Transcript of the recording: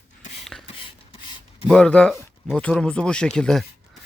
Bu arada motorumuzu bu şekilde.